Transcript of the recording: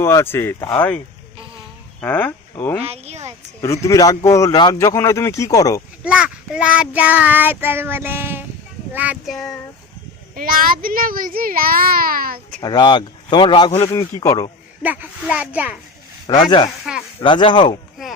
আছে তাই? হ্যাঁ ওম, রাগিও আছে। তুমি রাগ যখন হয় তুমি কি করো? রাজা হয়, তার মানে রাজা। রাত না বলছে রাগ। রাগ, তোমার রাগ হলে তুমি কি করো? না, রাজা। রাজা? হ্যাঁ। রাজা হও? হ্যাঁ।